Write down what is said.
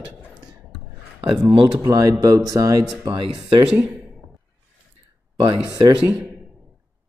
I've multiplied both sides by 30, by 30.